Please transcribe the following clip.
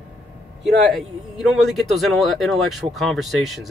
You know, you don't really get those intellectual conversations.